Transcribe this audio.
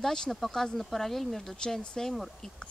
Удачно показана параллель между Джейн Сеймур и